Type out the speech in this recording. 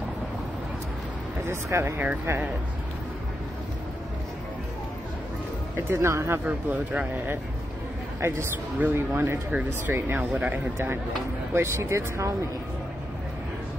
I just got a haircut. I did not have her blow dry it. I just really wanted her to straighten out what I had done. What she did tell me.